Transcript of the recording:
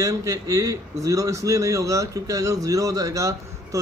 कि ए 0 इसलिए नहीं होगा क्योंकि अगर 0 हो जाएगा तो।